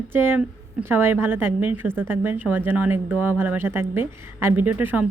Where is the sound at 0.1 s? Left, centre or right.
Centre.